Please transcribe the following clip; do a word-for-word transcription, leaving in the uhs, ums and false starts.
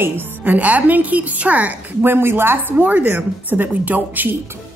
And admin keeps track when we last wore them so that we don't cheat.